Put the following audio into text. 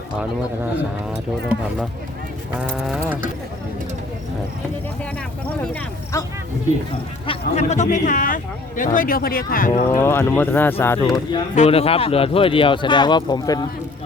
ขออนุโมทนาสาธุนะครับเนาะ ครับ เอา ท่านก็ต้องไหมคะเดี๋ยวถ้วยเดียวพอดีค่ะ โอ้อนุโมทนาสาธุดูนะครับ เหลือถ้วยเดียวแสดงว่าผมเป็น